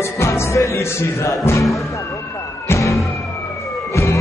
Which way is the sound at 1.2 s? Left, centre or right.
Left.